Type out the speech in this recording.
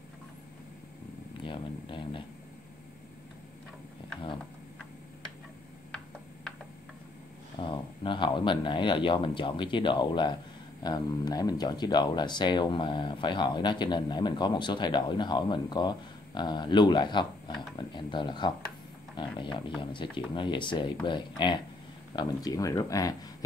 Giờ mình đang đây home. Oh, nó hỏi mình nãy là do mình chọn cái chế độ là nãy mình chọn chế độ là save mà phải hỏi nó, cho nên nãy mình có một số thay đổi, nó hỏi mình có lưu lại không? Mình enter là không. Bây giờ mình sẽ chuyển nó về C B A, rồi mình chuyển về group A.